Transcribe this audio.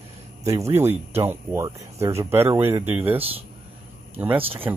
They really don't work. There's a better way to do this. Your Mestican